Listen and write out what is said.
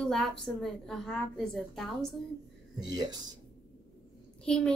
Laps and then a half is 1,000? Yes. He made.